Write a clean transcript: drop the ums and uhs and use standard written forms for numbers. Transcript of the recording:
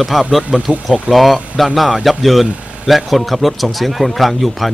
ภาพรถบรรทุก6ล้อด้านหน้ายับเยินและคนขับรถส่งเสียงครวญครางอยู่ภาย